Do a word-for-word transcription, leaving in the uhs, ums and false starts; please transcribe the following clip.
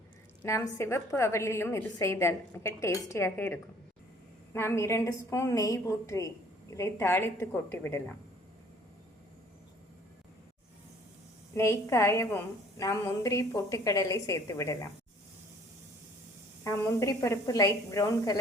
நாம் சிவப்பு அவலிலும் இது செய்தால் மிக டேஸ்டியாக இருக்கும். நாம் இரண்டு ஸ்பூன் நெய் ஊற்றி இதை தாளித்து கொட்டிவிடலாம். நெய் காயவும் நாம் முந்திரி பொட்டுக்கடலை சேர்த்து விடலாம். நாம் முந்திரி பருப்பு light brown colour.